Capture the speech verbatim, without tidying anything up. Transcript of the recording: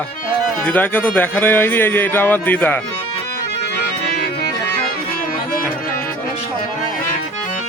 দিদাকে তো দেখানোই হয়নি, এই যে এটা আমার দিদা। সবাই।